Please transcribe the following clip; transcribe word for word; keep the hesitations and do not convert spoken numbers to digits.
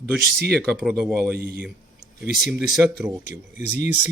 Дочці, яка продавала її, вісімдесят років. З її слів.